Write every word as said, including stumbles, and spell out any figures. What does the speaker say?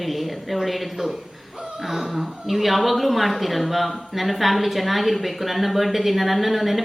ಹೇಳಿ. ಆದರೆ ಅವಳು ಹೇಳಿದ್ಲು, ಆ, ನೀವು ಯಾವಾಗಲೂ ಮಾಡ್ತೀರಲ್ವಾ, ನನ್ನ ಫ್ಯಾಮಿಲಿ ಚೆನ್ನಾಗಿರ್ಬೇಕು, ನನ್ನ ಬರ್ಡೇ ದಿನ ನನ್ನನ್ನು ನೆನಪು.